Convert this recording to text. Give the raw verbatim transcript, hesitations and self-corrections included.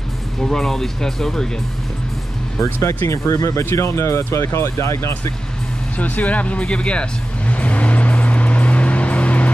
We'll run all these tests over again. We're expecting improvement, but you don't know. That's why they call it diagnostic. So let's see what happens when we give it gas.